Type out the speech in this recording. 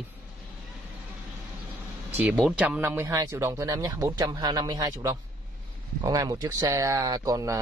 Chỉ 452 triệu đồng thôi anh em nhé, 452 triệu đồng. Có ngay một chiếc xe còn.